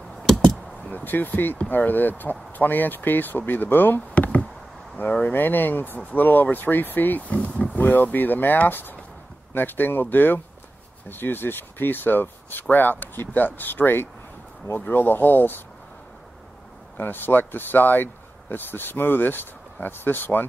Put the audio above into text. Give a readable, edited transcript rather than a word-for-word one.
And the 2 feet, or the 20-inch piece will be the boom. The remaining little over 3 feet will be the mast. Next thing we'll do is use this piece of scrap, keep that straight. We'll drill the holes. Going to select the side that's the smoothest. That's this one.